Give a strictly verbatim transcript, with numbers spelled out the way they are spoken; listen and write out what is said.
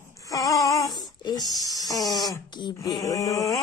ইস, কি বেরোলো।